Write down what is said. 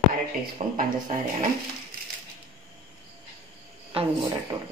അര ടീസ്പൂൺ പഞ്ചസാരയാണ്, അതും കൂടെ ഇട്ട് കൊടുക്കുക.